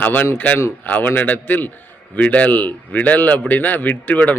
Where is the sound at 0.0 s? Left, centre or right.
Left.